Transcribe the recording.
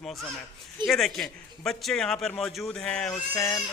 मौसम है। ये देखें बच्चे यहाँ पर मौजूद हैं, हुसैन।